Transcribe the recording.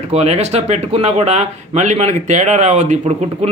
పెట్టుకోవాలి. ఎక్స్ట్రా పెట్టుకున్నా కూడా మళ్ళీ మనకి తేడా రావద్దు. ఇప్పుడు కుట్టుకున్న.